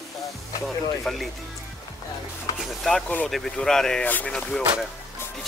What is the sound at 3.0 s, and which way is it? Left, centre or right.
Speech, left.